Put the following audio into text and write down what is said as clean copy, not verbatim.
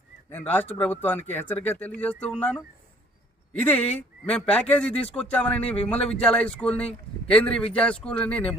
నేను రాష్ట్ర ప్రభుత్వానికి హెచ్చరిక తెలియజేస్తూ ఉన్నాను. ఇది మేము ప్యాకేజీ తీసుకొచ్చామని విమల విద్యాలయ స్కూల్ని, కేంద్రీయ విద్యా స్కూల్ని నేను.